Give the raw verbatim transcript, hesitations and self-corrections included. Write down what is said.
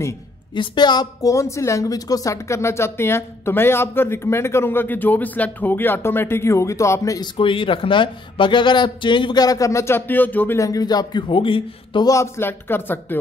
इस पे आप कौन सी लैंग्वेज को सेट करना चाहते हैं, तो मैं आपको रिकमेंड करूंगा कि जो भी सिलेक्ट होगी ऑटोमेटिक ही होगी, तो आपने इसको ही रखना है। बाकी अगर आप चेंज वगैरह करना चाहते हो, जो भी लैंग्वेज आपकी होगी तो वो आप सिलेक्ट कर सकते हो।